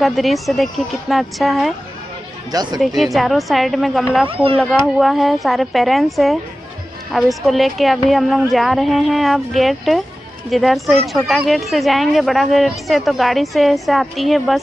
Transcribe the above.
का दृश्य देखिए कितना अच्छा है। जा सकते हैं। देखिए चारों साइड में गमला फूल लगा हुआ है, सारे पेरेंट्स है। अब इसको लेके अभी हम लोग जा रहे हैं। अब गेट जिधर से छोटा गेट से जाएंगे, बड़ा गेट से तो गाड़ी से ऐसे आती है बस।